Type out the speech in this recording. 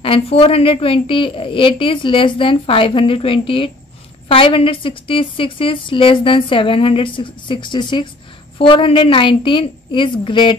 And 428 is less than 528. 566 is less than 766. 419 is greater.